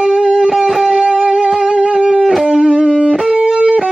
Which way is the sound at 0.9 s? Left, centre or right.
Right.